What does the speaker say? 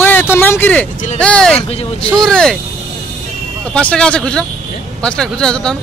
এই তোর নাম কি রে? এই সুর রে। তো 5 টাকা আছে খুচরা? 5 টাকা খুচরা আছে তাহলে।